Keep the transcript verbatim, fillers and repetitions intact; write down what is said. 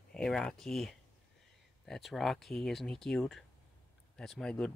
Hey, Rocky. That's Rocky, isn't he cute? That's my good